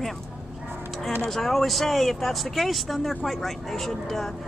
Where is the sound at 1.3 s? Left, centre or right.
Centre.